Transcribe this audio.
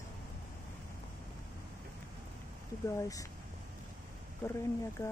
Itu guys. Keren ya guys.